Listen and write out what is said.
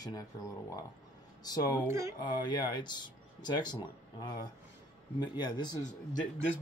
After a little while. So Okay. Yeah, it's excellent. Yeah, this